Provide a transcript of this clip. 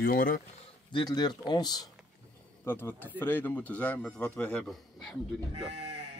Jongeren, dit leert ons dat we tevreden moeten zijn met wat we hebben. Alhamdulillah.